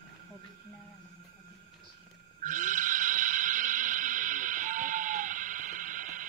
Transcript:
Hobi na.